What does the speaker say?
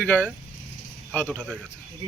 গায়ে হাত উঠাতে গেছে।